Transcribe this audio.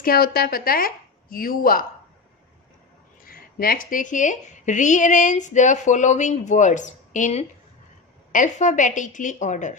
क्या होता है पता है? युवा। नेक्स्ट देखिए, rearrange the following words in alphabetically order.